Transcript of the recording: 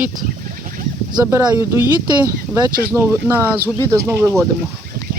Забираю доїти, вечір знову на з обіда знову виводимо.